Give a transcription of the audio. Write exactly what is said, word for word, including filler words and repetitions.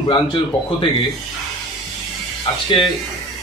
ব্রাঞ্চের পক্ষ থেকে আজকে।